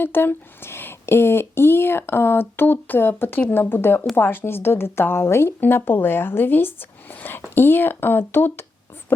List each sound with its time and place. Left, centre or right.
0.0 s speech: left